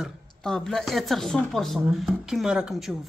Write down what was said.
طابله hêtre 100% كيما راكم تشوفوا.